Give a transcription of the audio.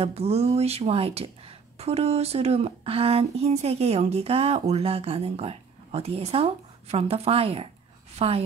Bluish white, 푸르스름한 흰색의 연기가 올라가는 걸. 어디에서? From the fire. Fire.